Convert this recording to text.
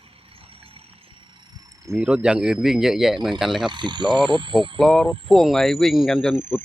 มีรถอย่างอื่นวิ่งเยอะแยะเหมือนกันเลยครับ10 ล้อรถ6 ล้อรถพ่วงอะไรวิ่งกันจนอุด